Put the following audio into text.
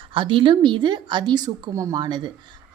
அதிலும் இது அதிசூக்குமமானது.